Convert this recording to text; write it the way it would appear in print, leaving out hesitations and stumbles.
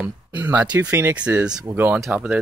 My two phoenixes will go on top of there.